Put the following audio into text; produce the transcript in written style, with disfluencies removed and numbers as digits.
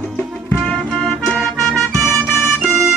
(no speech)